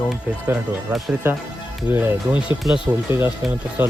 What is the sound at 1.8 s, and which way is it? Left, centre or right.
Speech, right.